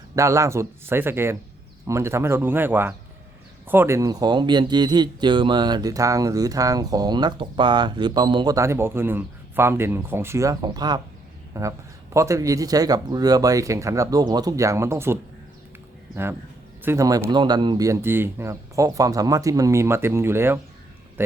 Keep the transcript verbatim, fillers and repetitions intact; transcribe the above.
ด้านล่างสุด side scan มันจะทำให้เราดูง่ายกว่า ข้อเด่นของ บี เอ็น จี ที่เจอมาหรือทางหรือทางของนักตกปลาหรือประมงก็ตามที่บอกคือหนึ่งความเด่นของเชื้อของภาพนะครับเพราะเทคโนโลยีที่ใช้กับเรือใบแข่งขันระดับโลกผมว่าทุกอย่างมันต้องสุด นะครับซึ่งทำไมผมต้องดัน บี เอ็น จี นะครับเพราะความสามารถที่มันมีมาเต็มอยู่แล้ว